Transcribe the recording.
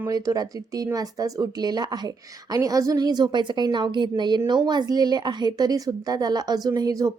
तो रात्री 3 वाजताच उठलेला आहे आणि अजूनही झोपायचं काही नाव घेत नाही आहे. 9 वाजलेले आहे तरीसुद्धा त्याला अजूनही झोप.